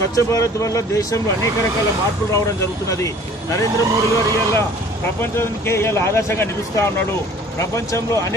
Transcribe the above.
స్వచ్ఛ భారత్ వల్ల దేశంలో అనేక రకాల మార్పులు రావడం జరుగుతున్నది. నరేంద్ర మోడీ గారు ఇవాళ ప్రపంచానికే ఇవాళ ఆదర్శంగా నిలుస్తా ఉన్నాడు. ప్రపంచంలో అనేక